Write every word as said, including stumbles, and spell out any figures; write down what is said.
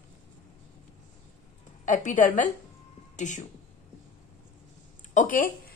Epidermal tissue. Okay.